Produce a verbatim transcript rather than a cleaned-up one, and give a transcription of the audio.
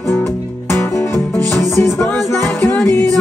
She says, boys like a needle.